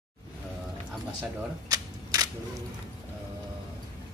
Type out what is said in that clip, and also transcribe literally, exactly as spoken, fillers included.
Uh, ambasador itu uh,